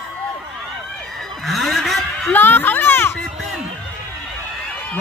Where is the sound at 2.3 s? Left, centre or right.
Left.